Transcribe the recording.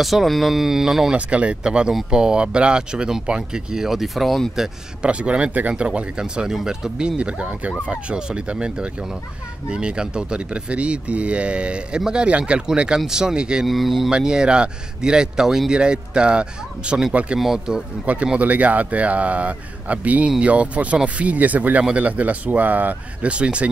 Solo non ho una scaletta, vado un po' a braccio, vedo un po' anche chi ho di fronte, però sicuramente canterò qualche canzone di Umberto Bindi, perché anche lo faccio solitamente, perché è uno dei miei cantautori preferiti, e magari anche alcune canzoni che in maniera diretta o indiretta sono in qualche modo legate a Bindi, o sono figlie, se vogliamo, del suo insegnamento.